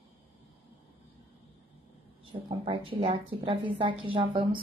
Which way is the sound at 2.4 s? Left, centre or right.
Centre.